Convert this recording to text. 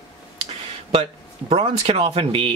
But bronze can often be